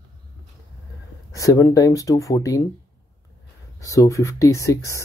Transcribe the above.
7 times 2 14, so 56.